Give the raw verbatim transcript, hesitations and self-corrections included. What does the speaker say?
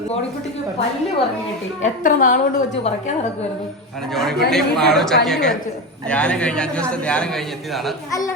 ജോണിക്കുട്ടിക്ക് പല്ല് പറഞ്ഞു കിട്ടി. എത്ര നാളുകൊണ്ട് വെച്ച് പറിക്കാൻ നടക്കുമായിരുന്നു. ആണ് ജോണിക്കുട്ടിയും മാളു ചക്കിയൊക്കെ ധ്യാനം കഴിഞ്ഞ്, അഞ്ചു ദിവസത്തെ ധ്യാനം കഴിഞ്ഞ് എത്തിയതാണ്.